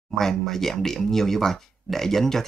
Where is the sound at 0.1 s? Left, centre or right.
Centre.